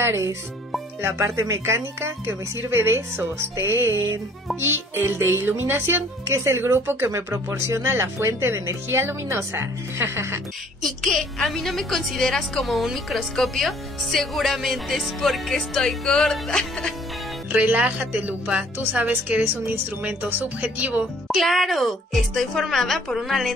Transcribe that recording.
La parte mecánica que me sirve de sostén y el de iluminación, que es el grupo que me proporciona la fuente de energía luminosa. ¿Y qué? ¿A mí no me consideras como un microscopio? Seguramente es porque estoy gorda. Relájate, Lupa, tú sabes que eres un instrumento subjetivo. Claro, estoy formada por una lente.